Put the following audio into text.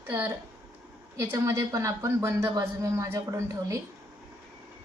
तर याच्यामध्ये पण आपण बंद बाजू मी माझ्याकडून ठेवली.